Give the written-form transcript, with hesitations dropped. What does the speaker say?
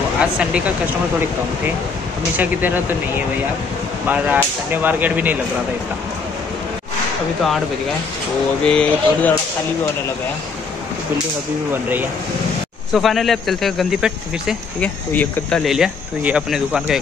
आज संडे का कस्टमर थोड़े कम थे, हमेशा की तरह तो नहीं है भैया, बाहर आज संडे मार्केट भी नहीं लग रहा था इतना। अभी तो 8 बज गए, तो अभी थोड़ी थोड़ा खाली भी होने लगा है, तो बिल्डिंग अभी भी बन रही है। सो फाइनली अब चलते हैं गंदीपेट फिर से, ठीक है। तो ये गद्दा ले लिया, तो ये अपने दुकान का।